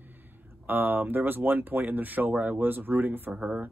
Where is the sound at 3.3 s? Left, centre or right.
Right.